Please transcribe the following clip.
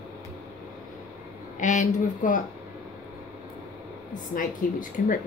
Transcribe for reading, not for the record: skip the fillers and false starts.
And we've got a snake here, which can represent